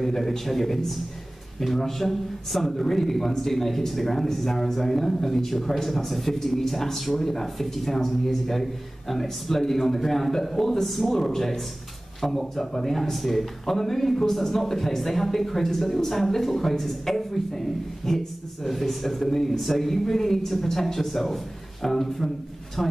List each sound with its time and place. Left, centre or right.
0.0 s a man's voice: centre